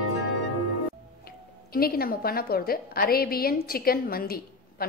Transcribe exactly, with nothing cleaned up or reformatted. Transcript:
இன்றைக்கி நம்ம பண்ண போகிறது அரேபியன் சிக்கன் மந்தி.